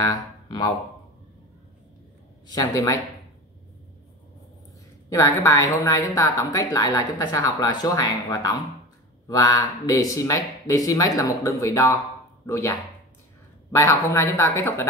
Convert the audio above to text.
1 cm. Như vậy cái bài hôm nay chúng ta tổng kết lại là chúng ta sẽ học là số hàng và tổng và decimet. Decimet là một đơn vị đo độ dài. Bài học hôm nay chúng ta kết thúc tại đây.